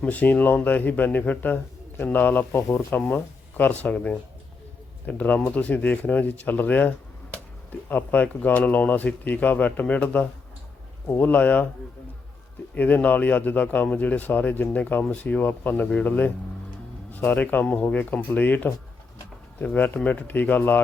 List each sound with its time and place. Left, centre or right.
0.0 s speech: centre
3.6 s speech: centre
12.7 s speech: left